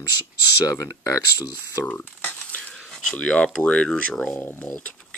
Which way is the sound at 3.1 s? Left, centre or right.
Left.